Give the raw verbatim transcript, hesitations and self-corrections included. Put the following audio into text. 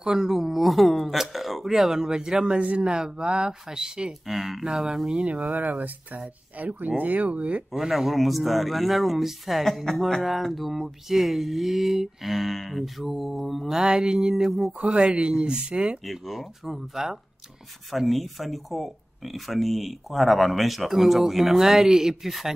Ko ndi umuntu, buriya abantu bagira amazina bafashe ni abantu nyine baba ari abasitari, ariko Wo- njyewe Wowe ntabwo uri umusitari. Numva nari umusitari, nkora, ndi umubyeyi, Mm, ndi umwari nyine nk'uko barinyise. Yego. Urumva? Fani, Fani ko Fani ko hari abantu benshi bakunze guhina Fani. Umwari Epifani.